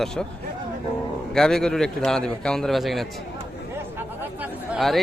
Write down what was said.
দর্শক, গাভী গরুর একটু ধারণা দিব কেমন দরে বেচা কিনা হচ্ছে। আর।